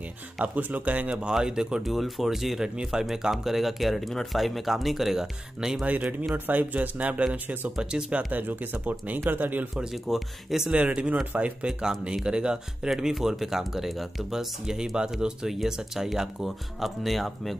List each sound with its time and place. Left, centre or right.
0.6 s speech: right
1.3 s speech: centre
1.8 s speech: centre
2.7 s speech: centre
5.9 s speech: right
7.7 s speech: centre
8.3 s speech: right
10.0 s speech: centre
11.3 s speech: right; by 17.6 s centre